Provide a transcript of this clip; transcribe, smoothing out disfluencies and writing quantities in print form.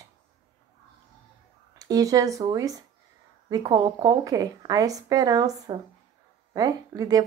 E Jesus lhe colocou o quê? A esperança, né? Lhe